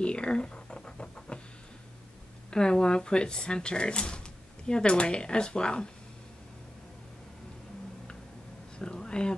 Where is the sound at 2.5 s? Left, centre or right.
Centre.